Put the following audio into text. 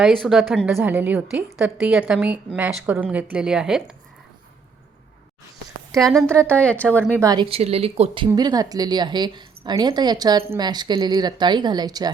रताळीसुद्धा थंड झालेली होती, तर ती आता मी मॅश करून घेतलेली आहेत. त्यानंतर आता याच्यावर मी बारीक चिरलेली कोथिंबीर घातलेली आहे आणि आता याच्यात मॅश केलेली रताळी घालायची आहे.